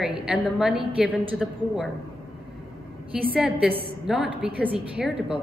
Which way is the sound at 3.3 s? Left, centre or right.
Centre.